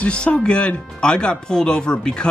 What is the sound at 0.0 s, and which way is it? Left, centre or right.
Speech, centre.